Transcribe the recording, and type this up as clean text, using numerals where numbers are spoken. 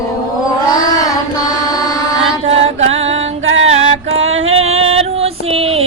ભોળાનાથ. ગંગા કહે ઋષિ.